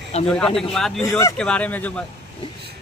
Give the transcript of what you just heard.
जो आतंकवाद विरोध के बारे में जो।